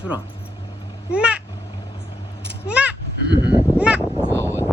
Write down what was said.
સુરા. ના ના. હમ. ના.